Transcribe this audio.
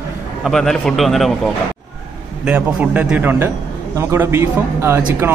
അപ്പോൾ എന്തായാലും ഫുഡ് വന്നിട്ട് നമുക്ക് നോക്കാം. ഇതേ അപ്പോൾ ഫുഡ് എത്തിയിട്ടുണ്ട്. നമുക്കിവിടെ ബീഫും ചിക്കനും.